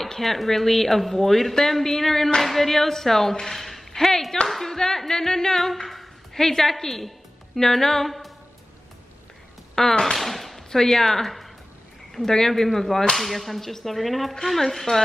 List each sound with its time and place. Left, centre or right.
0.2 s speech: centre
3.9 s clapping: centre
4.5 s speech: centre
5.6 s a sound: centre
6.4 s a woman's voice: centre
9.8 s speech: centre
10.1 s a sound: centre
10.7 s a woman's voice: centre
13.1 s whip: centre
14.5 s speech: centre